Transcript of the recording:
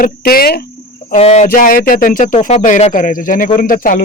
तर ते जे आहे त्या त्यांच्या तोफा बहिरा करायचं, जेणेकरून त्या चालू.